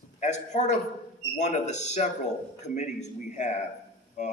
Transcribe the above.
As part of one of the several committees we have,